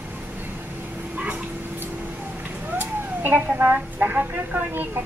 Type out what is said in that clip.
皆様、那覇空港に着